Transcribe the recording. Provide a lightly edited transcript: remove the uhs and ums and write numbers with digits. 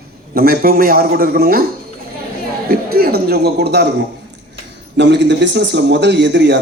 நம்ம எப்பவுமே யார் கூட இருக்கணுங்க? வெற்றி அடைஞ்சவங்க கூட தான் இருக்கணும். நம்மளுக்கு இந்த பிஸ்னஸில் முதல் எதிரி யார்?